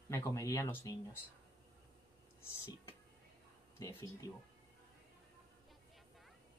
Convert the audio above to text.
Me comería a los niños. Sí, definitivo.